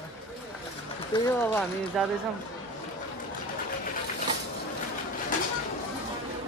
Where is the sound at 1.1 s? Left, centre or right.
Centre.